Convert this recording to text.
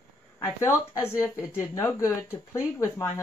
I felt as if it did no good to plead with my